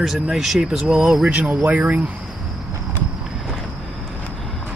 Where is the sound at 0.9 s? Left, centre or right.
Right.